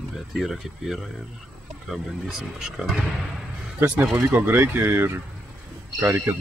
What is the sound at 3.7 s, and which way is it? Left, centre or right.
Speech, right.